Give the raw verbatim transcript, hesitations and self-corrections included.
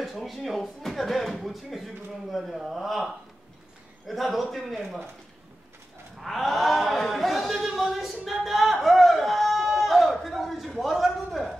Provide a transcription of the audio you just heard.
정신이 없으니까 내가 이거 못 챙겨주고 그러는 거 아니야. 다 너 때문이야, 임마. 아, 해운대든 뭐든 신난다. 어, 근데 우리 지금 뭐 하러 가는 건데?